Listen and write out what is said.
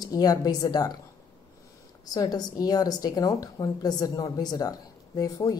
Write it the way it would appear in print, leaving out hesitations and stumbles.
ER by ZR. So it is ER is taken out, 1 plus Z naught by ZR. Therefore,